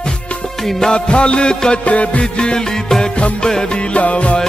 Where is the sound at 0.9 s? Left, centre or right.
Left.